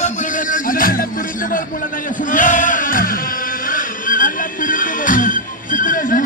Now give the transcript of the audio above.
Ala birindingol bulana ye fundi. Ala birindingol.